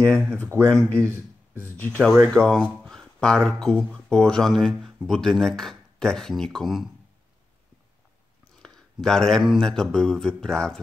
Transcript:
W głębi zdziczałego parku położony budynek technikum. Daremne to były wyprawy.